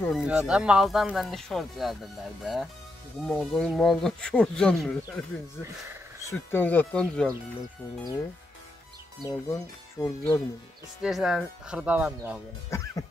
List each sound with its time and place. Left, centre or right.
0.0 s speech: centre
6.3 s speech: centre
9.2 s speech: centre
11.0 s speech: centre
12.6 s speech: centre